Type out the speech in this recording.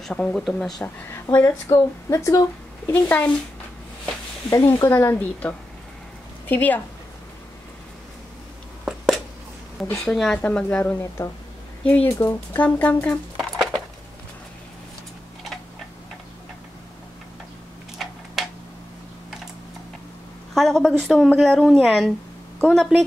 Siya kung gutom na siya. Okay, let's go. Let's go. Eating time. Dalhin ko na lang dito. Phoebe, oh. Gusto niya ata maglaro nito. Here you go. Come, come, come. Akala ko ba gusto mo maglaro niyan? Go na, play.